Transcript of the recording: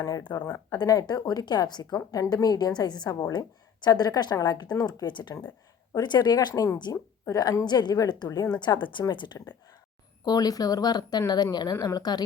തുടങ്ങാം. അതിനായിട്ട് ഒരു ക്യാപ്സിക്കം 2 മീഡിയം സൈസ് സവോളയും ചതുര കഷ്ണങ്ങളാക്കിയിട്ട് നുറുക്കി വെച്ചിട്ടുണ്ട്. ഒരു ചെറിയ കഷ്ണം ഇഞ്ചിയും ഒരു 5 അല്ലി വെളുത്തുള്ളി ഒന്ന് ചതച്ചും വെച്ചിട്ടുണ്ട്. കോളിഫ്ലവർ വറുത്തെണ്ണ തന്നെയാണ് നമ്മൾ കറി.